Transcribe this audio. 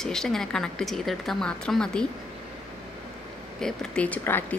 ശേഷം ഇങ്ങനെ കണക്ട് ചെയ്തെടുത്താൽ മാത്രം മതി. ഓക്കെ, പ്രത്യേകിച്ച് പ്രാക്ടീസ്.